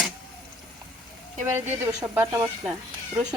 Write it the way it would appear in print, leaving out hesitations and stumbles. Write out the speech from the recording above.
এবারে দিয়ে দেবো সব বাটা মশলা, রসুন।